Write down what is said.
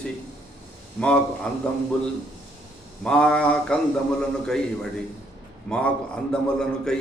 మాకు అందంబుల్ మా కందములను కైవడి మాకు అందములను.